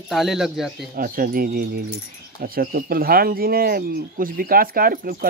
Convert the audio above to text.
ताले लग जाते हैं। अच्छा जी जी जी जी। अच्छा, तो प्रधान जी ने कुछ विकास कार्य।